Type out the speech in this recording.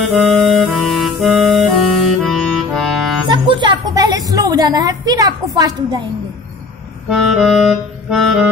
सब कुछ आपको पहले स्लो बजाना है, फिर आपको फास्ट बजाएंगे।